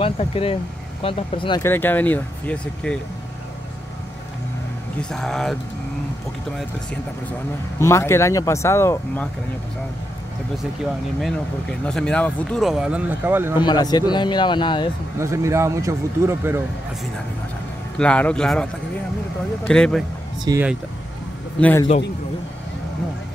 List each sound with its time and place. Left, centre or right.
0.0 s speech: left
1.6 s speech: centre
4.9 s speech: centre
7.8 s speech: centre
11.8 s speech: centre
13.6 s speech: centre
15.1 s speech: centre
17.9 s speech: centre
20.4 s speech: centre
21.5 s speech: centre